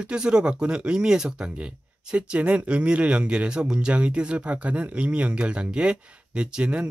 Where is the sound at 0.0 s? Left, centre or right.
Centre.